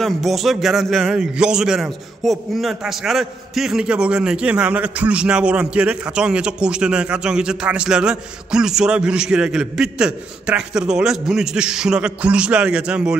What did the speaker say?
Bosib, garantiyalarni yozib beramiz. Xo'p, undan tashqari texnika bo'lgandan keyin mana bunaqa ключ набор ham kerak. Qachongacha qo'shnidan, qachongacha tanishlardan ключ so'rab yurish kerak. Bitta traktorni olasiz, buni ichida shunaqa ключ largacha.